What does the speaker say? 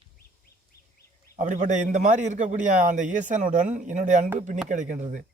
அப்படிப்பட்ட இந்த மாதிரி இருக்கக்கூடிய அந்த ஈசனுடன் என்னுடைய அன்பு பின்னி கிடைக்கின்றது.